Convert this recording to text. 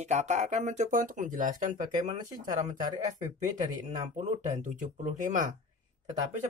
Kakak akan mencoba untuk menjelaskan bagaimana sih cara mencari FBB dari 60 dan 75. Tetapi